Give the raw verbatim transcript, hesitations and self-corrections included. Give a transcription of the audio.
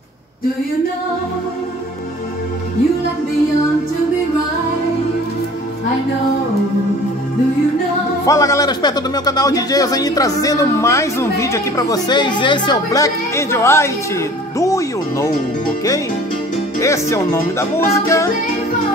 Do you know you left me young to be right? I know. Do you know? Fala galera esperta do meu canal, D J Ozani trazendo mais um vídeo aqui pra vocês. Esse é o Black and White, Do You Know, ok? Esse é o nome da música.